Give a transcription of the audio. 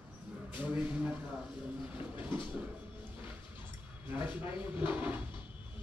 Nga ra shiba ïa.